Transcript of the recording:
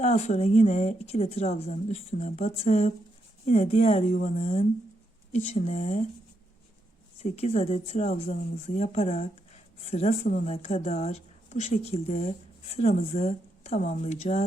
Daha sonra yine ikili trabzanın üstüne batıp yine diğer yuvanın içine 8 adet trabzanımızı yaparak sıra sonuna kadar bu şekilde sıramızı tamamlayacağız.